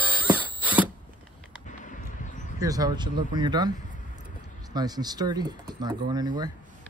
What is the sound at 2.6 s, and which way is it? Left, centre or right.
Speech, centre.